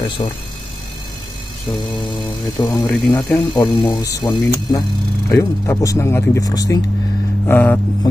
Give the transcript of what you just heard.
Compressor. So ito ang reading natin, almost 1 minute na. Ayun, tapos na ang ating defrosting. At